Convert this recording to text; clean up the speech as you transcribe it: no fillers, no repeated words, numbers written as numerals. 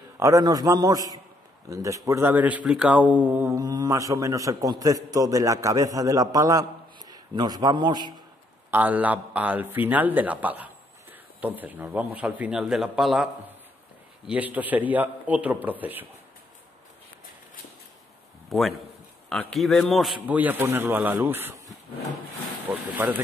Ahora nos vamos, después de haber explicado más o menos el concepto de la cabeza de la pala, nos vamos al final de la pala. Entonces nos vamos al final de la pala y esto sería otro proceso. Bueno, aquí vemos, voy a ponerlo a la luz, porque parece